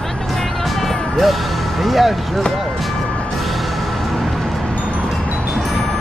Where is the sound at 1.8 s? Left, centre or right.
Centre.